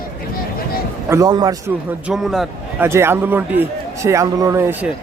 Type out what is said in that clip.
Long March two যমুনার যে আন্দোলনটি, সেই আন্দোলনে এসে।